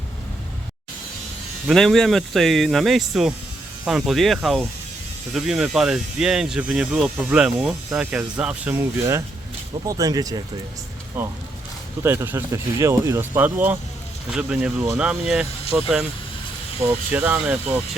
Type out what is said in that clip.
Wynajmujemy tutaj na miejscu. Pan podjechał. Zrobimy parę zdjęć, żeby nie było problemu. Tak jak zawsze mówię. Bo potem wiecie, jak to jest. O, tutaj troszeczkę się wzięło i rozpadło. Żeby nie było na mnie. Potem poobcierane.